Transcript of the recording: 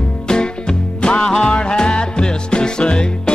My heart had this to say.